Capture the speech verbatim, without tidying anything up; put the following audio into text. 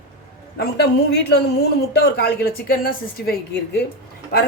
நம்மக்கிட்ட மூ வீட்டில் வந்து மூணு முட்டை, ஒரு கால் கிலோ சிக்கன் தான் சிக்ஸ்டி ஃபைவ்க்கு இருக்குது. பாருங்க.